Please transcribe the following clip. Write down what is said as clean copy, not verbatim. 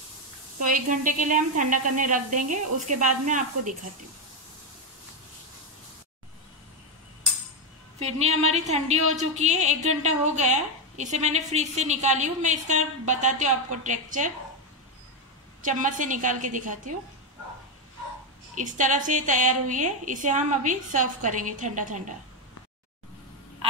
तो 1 घंटे के लिए हम ठंडा करने रख देंगे, उसके बाद मैं आपको दिखाती हूँ। फिरनी हमारी ठंडी हो चुकी है, 1 घंटा हो गया। इसे मैंने फ्रिज से निकाली हूँ। मैं इसका बताती हूँ आपको टेक्सचर, चम्मच से निकाल के दिखाती हूँ। इस तरह से तैयार हुई है। इसे हम अभी सर्व करेंगे ठंडा ठंडा।